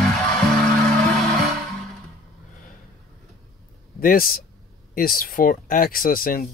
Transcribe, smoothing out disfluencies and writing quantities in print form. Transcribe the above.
This is for accessing